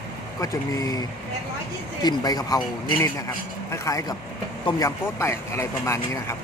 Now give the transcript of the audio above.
ก็จะมี กลิ่นใบกะเพรานิดๆนะครับ คล้ายๆกับต้มยำโป๊ะแตกอะไรประมาณนี้นะครับ